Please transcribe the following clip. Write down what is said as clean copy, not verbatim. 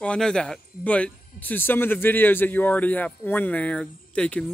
Well, I know that, but to some of the videos that you already have on there, they can